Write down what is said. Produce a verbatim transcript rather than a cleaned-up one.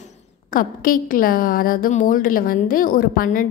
Cup கேக்கில், அதாவது மோல்டில் வந்து ஒரு பன்னெண்டு.